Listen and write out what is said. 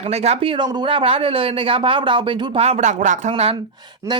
นะครับพี่ลองดูหน้าพระได้เลยนะครับพระเราเป็นชุดพระหลักๆทั้งนั้นนะ